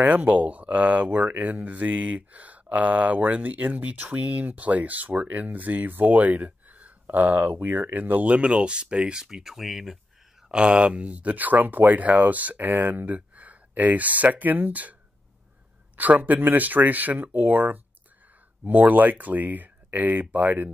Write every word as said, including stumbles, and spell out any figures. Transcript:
Scramble. Uh, we're in the uh, we're in the in-between place. We're in the void. Uh, we are in the liminal space between um, the Trump White House and a second Trump administration, or more likely a Biden.